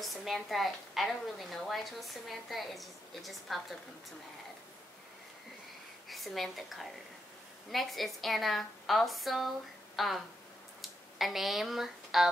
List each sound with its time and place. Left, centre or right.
0.0 s a woman's voice: centre
6.0 s a woman's voice: centre